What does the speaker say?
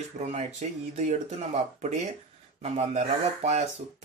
Brown ஆயிடுச்சு. இது எடுத்து நம்ம அப்படியே நம்ம அந்த ரவை பாயாசத்தை.